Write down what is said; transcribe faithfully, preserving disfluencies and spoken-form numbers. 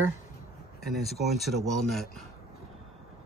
And it's going to the weld nut.